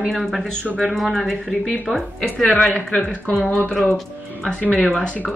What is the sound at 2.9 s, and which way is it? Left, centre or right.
Speech, centre.